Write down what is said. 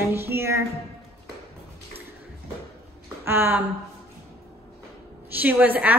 And here, she was